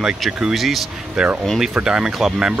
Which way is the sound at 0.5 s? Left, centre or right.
Centre.